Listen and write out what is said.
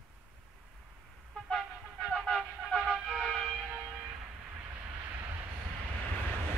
(no speech)